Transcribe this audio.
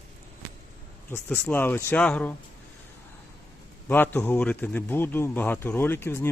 Ростиславич Агро. Багато говорити не буду, багато роликів знімаю.